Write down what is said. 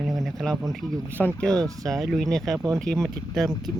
นะครับผมที่อยู่ซ่อนเจอร์สายลุยนะครับผมที่มาติดตามคลิป